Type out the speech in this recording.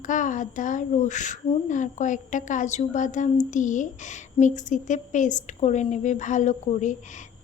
আদা, রসুন আর কয়েকটা কাজু বাদাম দিয়ে মিক্সিতে পেস্ট করে নেবে ভালো করে।